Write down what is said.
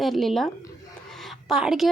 ಇರಲಿಲ್ಲ. ಬಾಡಿಗೆ.